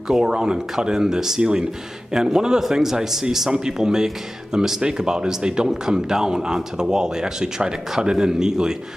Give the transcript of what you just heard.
Go around and cut in the ceiling. And one of the things I see some people make the mistake about is they don't come down onto the wall. They actually try to cut it in neatly.